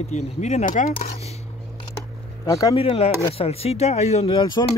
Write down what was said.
Tiene. Miren acá. Acá miren la salsita, ahí donde da el sol.